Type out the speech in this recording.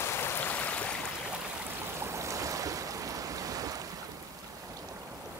(no speech)